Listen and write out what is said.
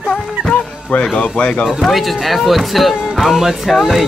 Fuego, fuego. If the waitress ask for a tip, I'ma tell her.